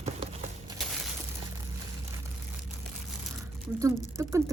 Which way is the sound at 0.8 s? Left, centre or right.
Centre.